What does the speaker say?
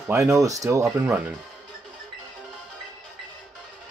Lionel is still up and running.